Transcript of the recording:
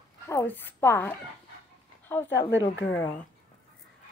How's Spot? How's that little girl?